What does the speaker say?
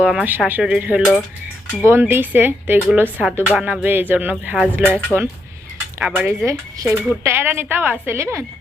আমার শাশুড়ির হলো বোন দিছে, তো এগুলো ছাতু বানাবে, এই জন্য ভাজলো এখন। আবার এই যে সেই ভুট্টা এরানি তাও আছে, নেবেন?